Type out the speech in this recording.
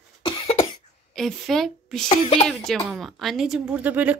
Efe, bir şey diyemeyeceğim ama. Anneciğim, burada böyle.